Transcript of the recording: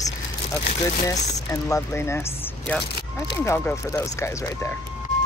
Of goodness and loveliness. Yep, I think I'll go for those guys right there.